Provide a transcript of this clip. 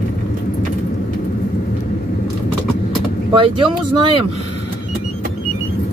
Пойдем узнаем.